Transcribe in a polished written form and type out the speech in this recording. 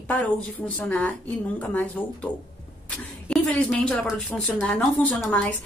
Parou de funcionar e nunca mais voltou. Infelizmente, ela parou de funcionar, não funciona mais.